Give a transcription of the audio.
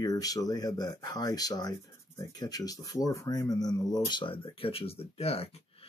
So they had that high side that catches the floor frame and then the low side that catches the deck.